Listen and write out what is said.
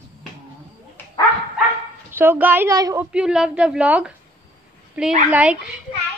So guys, I hope you love the vlog. Please like.